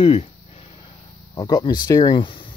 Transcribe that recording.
I've got my steering